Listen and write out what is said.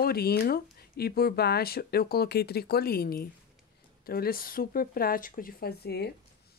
Ourino e por baixo eu coloquei tricoline. Então, ele é super prático de fazer.